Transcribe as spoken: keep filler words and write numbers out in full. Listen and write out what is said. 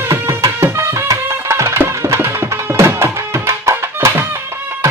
(no speech)